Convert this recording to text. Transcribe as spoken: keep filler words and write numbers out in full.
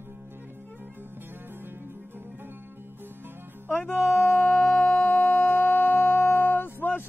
Ay dost.